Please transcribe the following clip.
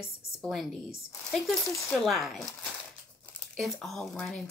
Splendies. I think this is July. It's all running